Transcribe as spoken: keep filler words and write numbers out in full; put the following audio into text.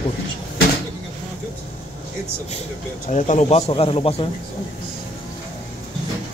Allá están los vasos, agarra los vasos.